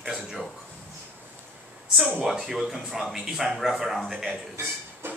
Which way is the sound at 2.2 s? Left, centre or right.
Centre.